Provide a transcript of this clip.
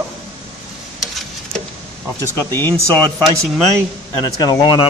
I've just got the inside facing me, and it's going to line up.